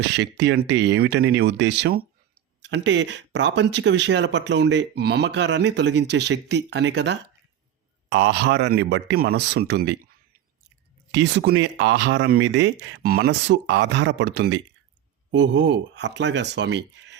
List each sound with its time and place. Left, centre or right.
0.0 s speech: right
11.1 s speech: right